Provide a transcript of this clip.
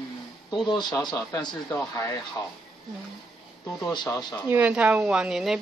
多多少少，但是都还好。多多少少。因为他往你那。